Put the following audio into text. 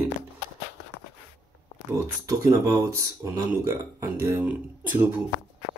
But talking about Onanuga and Tinubu.